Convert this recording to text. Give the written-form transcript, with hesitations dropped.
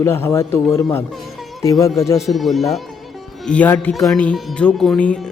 तुला हवा तो वर माग. तेव्हा गजासूर बोलला, या ठिकाणी जो कोणी.